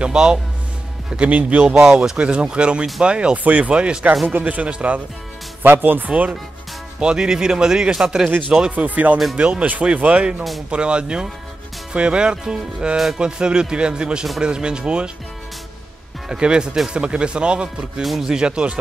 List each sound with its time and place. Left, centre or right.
0.0 s speech: right
1.1 s speech: right
3.4 s speech: right
4.3 s speech: right
5.6 s speech: right
6.0 s speech: right
7.0 s a man's voice: centre
8.3 s speech: right
16.3 s speech: right